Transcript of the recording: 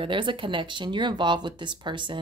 There's a connection. You're involved with this person.